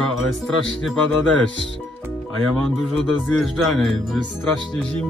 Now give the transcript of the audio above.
Ale strasznie pada deszcz. A ja mam dużo do zjeżdżania i jest strasznie zimno.